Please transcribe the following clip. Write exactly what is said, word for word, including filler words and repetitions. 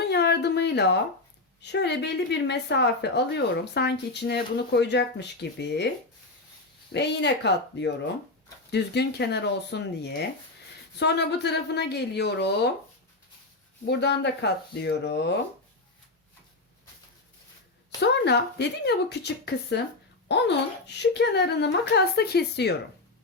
Yardımıyla şöyle belli bir mesafe alıyorum. Sanki içine bunu koyacakmış gibi. Ve yine katlıyorum. Düzgün kenar olsun diye. Sonra bu tarafına geliyorum. Buradan da katlıyorum. Sonra dedim ya bu küçük kısım, onun şu kenarını makasla kesiyorum.